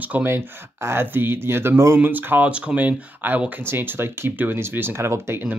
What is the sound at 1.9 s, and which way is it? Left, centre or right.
Speech, right.